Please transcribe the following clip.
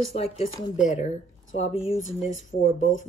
Just like this one better. So I'll be using this for both.